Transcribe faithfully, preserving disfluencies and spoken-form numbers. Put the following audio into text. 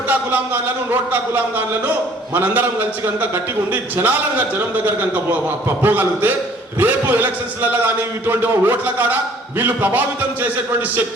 గులాం గాన్లను, నోట్కా గులాం గాన్లను మనందరం కలిసి కనుక గట్టిగా ఉండి జనాలను జనం దగ్గర కనుక పో- పోగలిగితే, రేపు ఎలక్షన్స్లలో కానీ ఇటువంటి ఓట్ల కాడ వీళ్ళు ప్రభావితం చేసేటువంటి శక్తి.